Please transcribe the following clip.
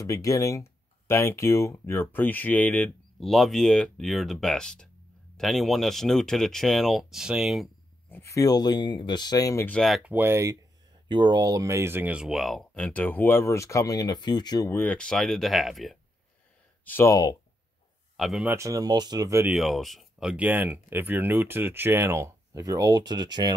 The beginning, thank you. You're appreciated. Love you. You're the best. To anyone that's new to the channel, same feeling, the same exact way. You are all amazing as well. And to whoever is coming in the future, we're excited to have you. So, I've been mentioning in most of the videos. Again, if you're new to the channel, if you're old to the channel,